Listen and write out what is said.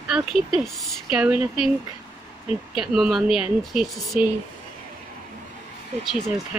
I'll keep this going, I think, and get Mum on the end for you to see that she's okay.